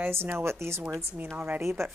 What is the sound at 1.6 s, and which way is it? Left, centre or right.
Speech, right.